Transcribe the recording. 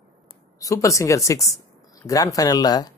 Super singer 6 grand ஃபைனலில்.